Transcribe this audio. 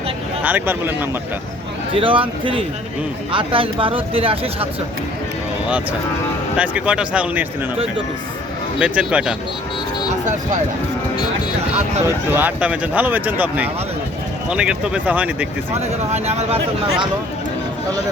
আরেকবার বলেন নাম্বারটা। 013 2812 83 67। ও আচ্ছা, তা আজকে কয়টা ছাগল নিয়ে এসেছিলেন আপনি? 14 পিস। বেচছেন কয়টা? আচ্ছা, 6টা। 8টা। 14, 8টা বেচছেন। ভালো বেচছেন তো আপনি? অনেকের তো বেচা হয়নি দেখতেছি। অনেকের হয়নি, আমার বাচ্চা না ভালো। তাহলে।